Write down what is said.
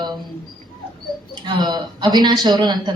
ಅವಿನಾಶ್ ಅವರು ನನ್ನ.